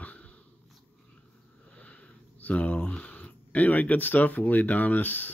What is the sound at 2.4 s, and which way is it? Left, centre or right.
Speech, left.